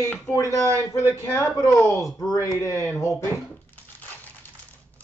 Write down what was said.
849 for the Capitals, Braden Holtby.